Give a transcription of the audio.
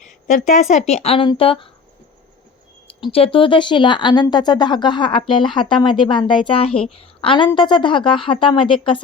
तर त्यासाठी अनंत चतुर्दशीला अनंताचा धागा हा आपल्याला हातामध्ये बांधायचा आहे. अनंताचा धागा हातामध्ये कसा